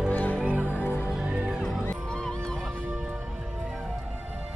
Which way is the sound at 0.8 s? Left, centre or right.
Left.